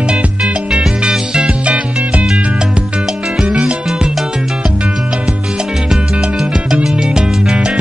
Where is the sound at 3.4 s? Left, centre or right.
Centre.